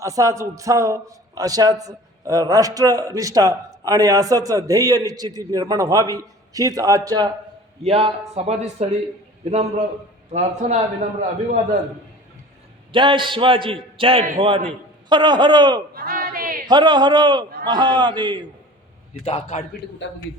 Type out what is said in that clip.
असाच उत्साह, अशाच राष्ट्रनिष्ठा आणि असंच ध्येय निश्चिती निर्माण व्हावी, हीच आजच्या या समाधीस्थळी विनम्र प्रार्थना, विनम्र अभिवादन. जय शिवाजी, जय भवानी, हर हर हर हर महादेव. इथं काडपीठ कुठं बघितलं?